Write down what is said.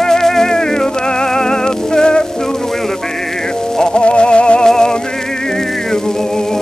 That there soon will be a honeymoon.